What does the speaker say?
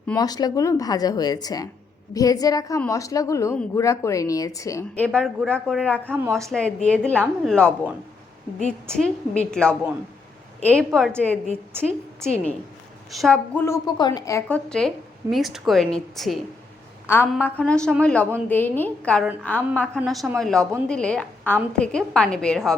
মশলাগুলো ভাজা হয়েছে। ভেজে রাখা মশলাগুলো গুঁড়া করে নিয়েছি। এবার গুঁড়া করে রাখা মশলায় দিয়ে দিলাম লবণ, দিচ্ছি বিট লবণ। এই পর্যায়ে দিচ্ছি চিনি। সবগুলো উপকরণ একত্রে মিক্সড করে নিচ্ছি। আম মাখানোর সময় লবণ দেইনি, কারণ আম মাখানোর সময় লবণ দিলে আম থেকে পানি বের হবে।